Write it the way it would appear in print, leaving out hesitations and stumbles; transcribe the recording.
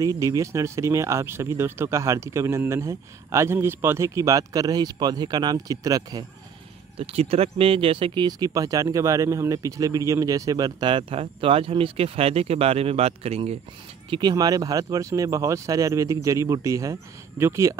DBS nursery में आप सभी दोस्तों का हार्दिक अभिनंदन है। आज हम जिस पौधे की बात कर रहे हैं इस पौधे का नाम चित्रक है। तो चित्रक में जैसे कि इसकी पहचान के बारे में हमने पिछले वीडियो में जैसे बताया था, तो आज हम इसके फ़ायदे के बारे में बात करेंगे, क्योंकि हमारे भारतवर्ष में बहुत सारे आयुर्वेदिक जड़ी बूटी है जो कि।